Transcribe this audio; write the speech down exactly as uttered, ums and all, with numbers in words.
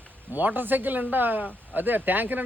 Motor cycle నిండా, అదే tank నిండా.